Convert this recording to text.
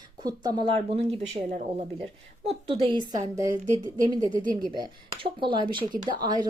Kutlamalar, bunun gibi şeyler olabilir. Mutlu değilsen de demin de dediğim gibi çok kolay bir şekilde ayrıl.